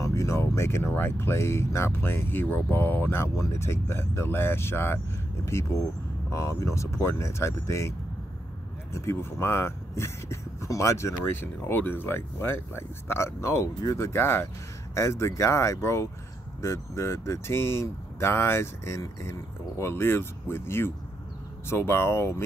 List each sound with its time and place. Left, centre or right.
0.0 s speech: left
8.9 s speech: left